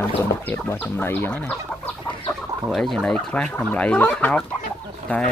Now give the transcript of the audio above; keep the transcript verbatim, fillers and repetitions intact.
គុណភាពរបស់ចំណីអញ្ចឹងណាព្រោះអីចំណីខ្លះតម្លៃវាថោកតែ។